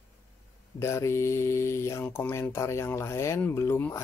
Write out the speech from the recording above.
Dari yang komentar yang lain belum.